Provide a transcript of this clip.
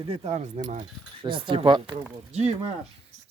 Іди там знімай. Щось типа. Дімаш!